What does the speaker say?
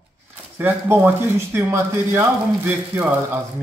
Certo? Bom, aqui a gente tem o material, vamos ver aqui, ó, as